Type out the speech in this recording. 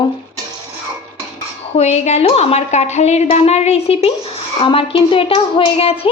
হয়ে গেল আমার কাঁঠালের দানার রেসিপি। আমার কিন্তু এটা হয়ে গেছে।